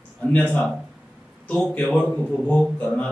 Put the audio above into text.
अन्यथा तो केवळ उपभोग करणारा.